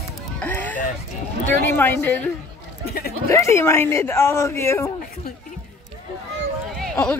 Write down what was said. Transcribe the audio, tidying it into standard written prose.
Dirty minded. Dirty minded, all of you. All of